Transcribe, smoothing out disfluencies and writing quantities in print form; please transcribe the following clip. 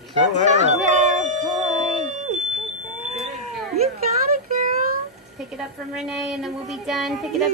You got it, girl. Pick it up from Renee and then we'll be done. Pick it up.